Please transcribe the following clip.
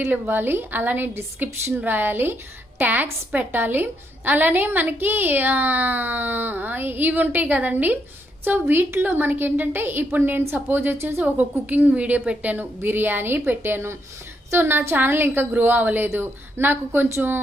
ఇవ్వాలి, అలానే డిస్క్రిప్షన్ రాయాలి, ట్యాగ్స్ పెట్టాలి, అలానే మనకి ఇవి ఉంటాయి కదండి. సో వీటిలో మనకి ఏంటంటే ఇప్పుడు నేను సపోజ్ వచ్చేసి ఒక కుకింగ్ వీడియో పెట్టాను, బిర్యానీ పెట్టాను. సో నా ఛానల్ ఇంకా గ్రో అవ్వలేదు, నాకు కొంచెం.